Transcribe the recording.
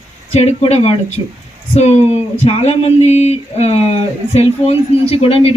చెడుకు కూడా వాడచ్చు. సో చాలామంది సెల్ ఫోన్స్ నుంచి కూడా మీరు.